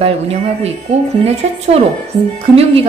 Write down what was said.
운영하고 있고 국내 최초로 금융기관